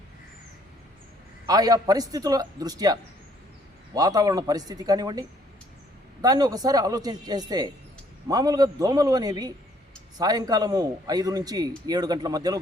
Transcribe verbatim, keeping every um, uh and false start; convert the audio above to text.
ఆయా పరిస్థితుల దృష్ట్యా వాతావరణ పరిస్థితి కానివ్వండి, దాన్ని ఒకసారి ఆలోచన చేస్తే మామూలుగా దోమలు అనేవి సాయంకాలము ఐదు నుంచి ఏడు గంటల మధ్యలో.